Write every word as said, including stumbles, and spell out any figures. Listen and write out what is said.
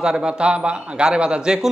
ব্যথা বা ঘাড়ে ব্যথা যে কোনো।